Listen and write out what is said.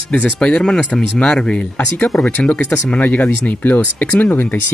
Desde Spider-Man hasta Miss Marvel. Así que aprovechando que esta semana llega Disney Plus, X-Men 97.